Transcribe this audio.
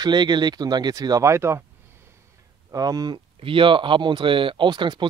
Schläge liegt und dann geht es wieder weiter. Wir haben unsere Ausgangsposition.